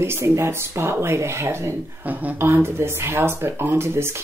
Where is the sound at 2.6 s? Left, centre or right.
Right.